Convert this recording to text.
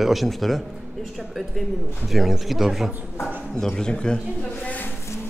8-4? Jeszcze 2 minutki. 2 minutki, dobrze. Dobrze, dziękuję. Dzień dobry.